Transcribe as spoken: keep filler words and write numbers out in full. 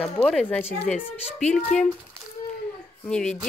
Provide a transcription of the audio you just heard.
Наборы, значит, здесь шпильки, невидимки.